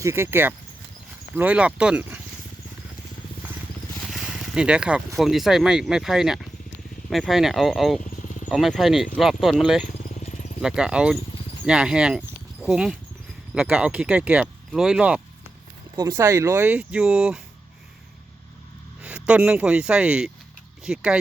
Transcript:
ขี้ไก่แกบ โรยรอบต้น นี่เด้อครับ ผมสิใส่ไม้ไผ่เนี่ย ไม้ไผ่เนี่ย เอาไม้ไผ่นี่รอบต้นมันเลย แล้วก็เอาหญ้าแห้งคลุม แล้วก็เอาขี้ไก่แกบโรยรอบ ผมใส่โรยอยู่ ต้นหนึ่งผมสิใส่ ขี้ไก่